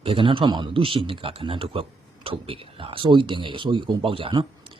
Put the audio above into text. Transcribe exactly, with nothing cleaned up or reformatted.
ဘယ်ဂဏန်းထွက်မှာလို့သူ့ရှစ်နှစ်ကဂဏန်းတစ်ခွက်ထုတ်ပေးတယ်ဒါအစောကြီးတင်ခဲ့အစောကြီးအကုန်ပေါက်ကြနော်။